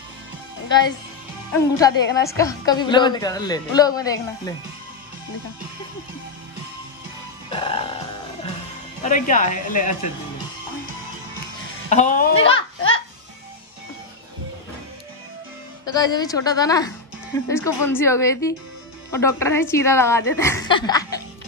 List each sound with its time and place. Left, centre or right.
1.5 s a woman's voice: centre
7.4 s music: centre
9.0 s speech: left
11.9 s speech: left
12.4 s a child's voice: left
15.8 s a woman's voice: centre